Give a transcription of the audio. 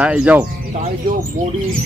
Taijo. Taijo, body.